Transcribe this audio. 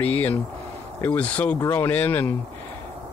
And it was so grown in and